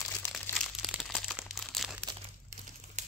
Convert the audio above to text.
(no speech)